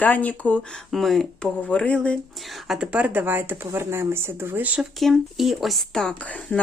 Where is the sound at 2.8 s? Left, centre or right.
Right.